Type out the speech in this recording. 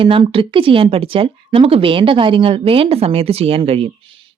നാം ട്രിക്ക് ചെയ്യാൻ പഠിച്ചാൽ നമുക്ക് വേണ്ട കാര്യങ്ങൾ വേണ്ട സമയത്ത് ചെയ്യാൻ കഴിയും.